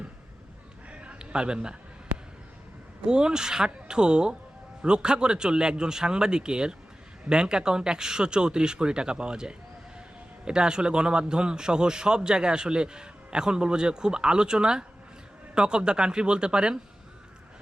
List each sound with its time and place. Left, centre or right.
1.2 s a man's voice: right
3.1 s a man's voice: right